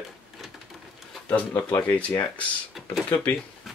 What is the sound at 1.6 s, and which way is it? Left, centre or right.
Speech, left.